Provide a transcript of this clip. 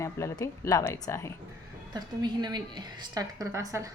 आपल्याला ते लावायचं आहे. तर तुम्ही ही नवीन स्टार्ट करत असाल.